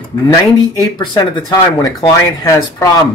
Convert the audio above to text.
98% of the time when a client has problems,